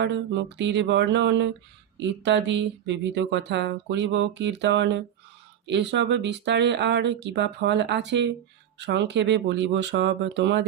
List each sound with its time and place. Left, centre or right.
0.0 s speech: right